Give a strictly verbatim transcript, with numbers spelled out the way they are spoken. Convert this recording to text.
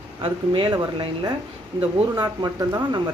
அதுக்கு மேலே வர லைனில் இந்த ஒரு நாட் மட்டும்தான் நம்ம.